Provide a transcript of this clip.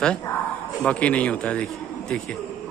है, बाकी नहीं होता है। देखिए।